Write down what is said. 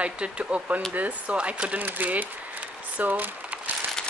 Excited to open this, so I couldn't wait. So.